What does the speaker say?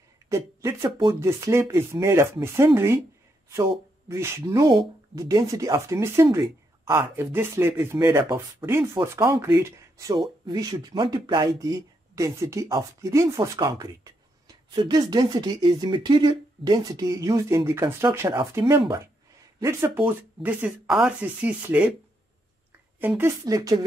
That let's suppose this slab is made of masonry, so we should know the density of the masonry. Or if this slab is made up of reinforced concrete, so we should multiply the density of the reinforced concrete. So this density is the material density used in the construction of the member. Let's suppose this is RCC slab. In this lecture,